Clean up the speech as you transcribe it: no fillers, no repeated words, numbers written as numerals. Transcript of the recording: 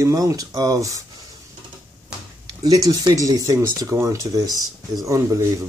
The amount of little fiddly things to go onto this is unbelievable.